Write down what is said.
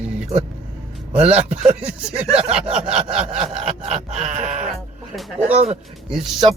Wala pa rin sila. Mukhang it's a